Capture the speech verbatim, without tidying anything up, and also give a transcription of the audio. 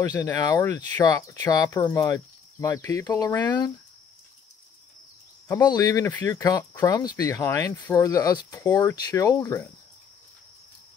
An hour to chop, chopper my, my people around? How about leaving a few crumbs behind for the, us poor children?